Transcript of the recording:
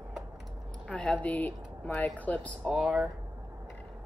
I have my Eclipse R.